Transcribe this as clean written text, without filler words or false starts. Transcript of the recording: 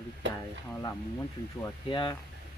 Li cas ho lam mus muab ntsuas ntsuas thiab.